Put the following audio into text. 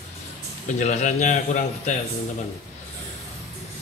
Penjelasannya kurang detail teman-teman.